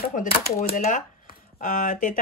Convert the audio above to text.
හොඳට හෝදලා තෙත.